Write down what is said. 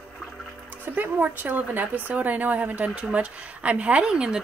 It's a bit more chill of an episode. I know I haven't done too much. I'm heading in the